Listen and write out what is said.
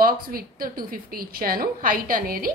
Box width 250 ఇచ్చాను. Height అనేది.